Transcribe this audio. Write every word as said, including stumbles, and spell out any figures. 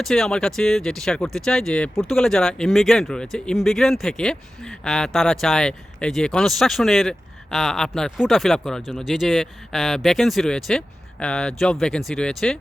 আমার কাছে যেটি শেয়ার করতে চাই যে পর্তুগালে যারা ইমিগ্রেন্ট রয়েছে, ইমিগ্রেন্ট থেকে তারা চায় এই যে কনস্ট্রাকশনের আপনার কোটা ফিল আপ করার জন্য যে যে ভ্যাকেন্সি রয়েছে, জব ভ্যাকেন্সি রয়েছে।